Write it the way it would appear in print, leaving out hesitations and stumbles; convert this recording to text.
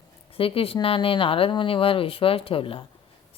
श्रीकृष्णाने नारद मुनीवर विश्वास ठेवला.